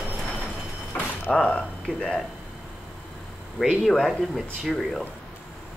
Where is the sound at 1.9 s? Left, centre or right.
Centre.